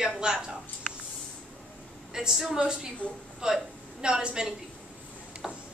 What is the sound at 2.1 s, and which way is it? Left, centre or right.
Speech, centre.